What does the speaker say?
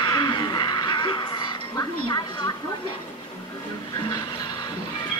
Lucky I brought your